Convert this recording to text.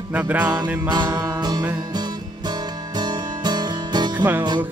Nad ránem máme. Chmel.